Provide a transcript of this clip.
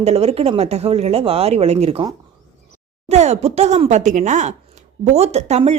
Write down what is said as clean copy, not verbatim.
அந்த அளவிற்கு நம்ம தகவல்களை வாரி வழங்கியிருக்கோம். இந்த புத்தகம் பார்த்திங்கன்னா போத் தமிழ்.